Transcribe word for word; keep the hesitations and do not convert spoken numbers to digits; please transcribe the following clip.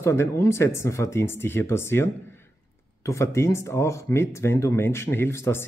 Du an den Umsätzen verdienst, die hier passieren. Du verdienst auch mit, wenn du Menschen hilfst, dass